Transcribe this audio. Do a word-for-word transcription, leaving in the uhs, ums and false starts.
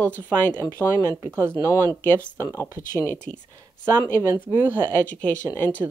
To find employment because no one gives them opportunities. Some even threw her education into